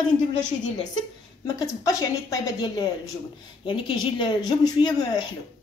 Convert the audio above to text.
غادي نديروا لها شوية ديال العسل، ما كتبقاش يعني الطيبة ديال الجبن، يعني كيجي الجبن شوية حلو.